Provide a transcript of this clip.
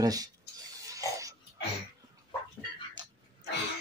Fresh.